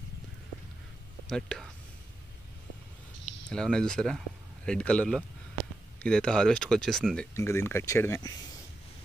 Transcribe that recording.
But ఎలా ఉన్నాయి చూసారా, రెడ్ కలర్లో. ఇదైతే హార్వెస్ట్కి వచ్చేసింది, ఇంకా దీన్ని కట్ చేయడమే.